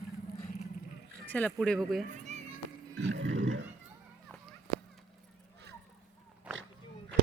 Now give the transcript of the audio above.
चला पुढे बघूया.